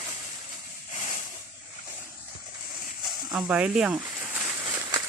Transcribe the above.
เอาไว้เลี้ยง